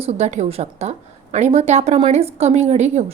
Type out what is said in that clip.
सुद्धा ठेवू शकता आणि मग त्याप्रमाणेच कमी घडी घेऊ.